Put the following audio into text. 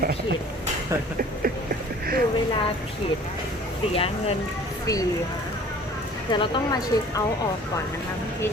ผิด ดูเวลาผิดเสียเงินฟรีค่ะเดี๋ยวเราต้องมา check out ออกก่อนนะคะเมื่อกี้